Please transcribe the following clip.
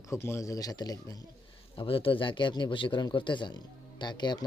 খুব মনোযোগের সাথে লিখবেন। আপাতত যাকে আপনি বশীকরণ করতে চান তাকে আপনার।